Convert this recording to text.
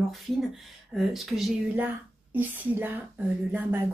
Morphine. Ce que j'ai eu là, ici, là, le lumbago.